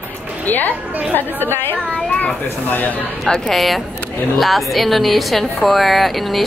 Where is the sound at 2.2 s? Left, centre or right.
Left.